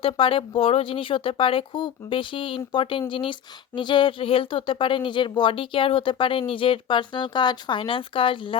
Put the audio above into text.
হতে পারে, বড় জিনিস হতে পারে, খুব বেশি ইম্পর্টেন্ট জিনিস, নিজের হেলথ হতে পারে, নিজের বডি কেয়ার হতে পারে, নিজের পার্সোনাল কাজ, ফাইন্যান্স কাজ।